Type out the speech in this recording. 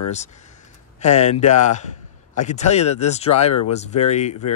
And I can tell you that this driver was very, very